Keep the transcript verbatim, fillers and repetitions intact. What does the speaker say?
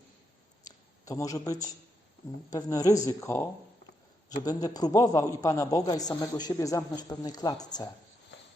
To może być pewne ryzyko, że będę próbował i Pana Boga, i samego siebie zamknąć w pewnej klatce.